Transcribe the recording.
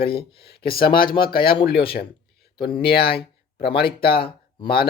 કરીએ કે સમાજમાં કયા મૂલ્યો છે? તો ન્યાય, પ્રમાણિકતા, માનવ.